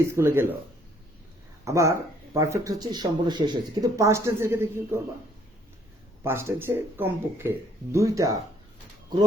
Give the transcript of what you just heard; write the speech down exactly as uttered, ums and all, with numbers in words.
স্কুলে গেল। আবার পারফেক্ট হচ্ছে সম্পূর্ণ শেষ হয়েছে। কিন্তু পাস্ট টেন্সের ক্ষেত্রে কি করবা? পাস্ট টেন্সে কমপক্ষে দুইটা।